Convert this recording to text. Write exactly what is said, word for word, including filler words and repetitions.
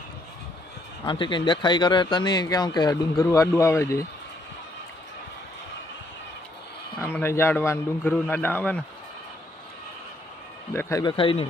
આથી કંઈ દેખાઈ કરે તો નહીં, કેમ કે ડુંગરું આડું આવે છે. આમ ઝાડવા ડુંગરું નાડા આવે ને, દેખાય બેખાય નહીં.